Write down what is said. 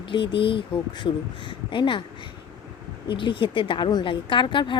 ইডলি দিয়েই হোক শুরু, তাই না? ইডলি খেতে দারুণ লাগে। কার কার?